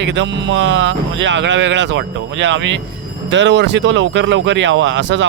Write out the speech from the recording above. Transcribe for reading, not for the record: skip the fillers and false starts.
एकदम म्हणजे आगळा वेगळाच वाटतो. म्हणजे आम्ही दरवर्षी तो लवकर लवकर यावा असंच.